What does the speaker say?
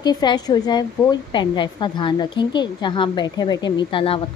कि फ्रेश हो जाए, वो पेन ड्राइव का ध्यान रखेंगे। जहाँ बैठे बैठे मीताला।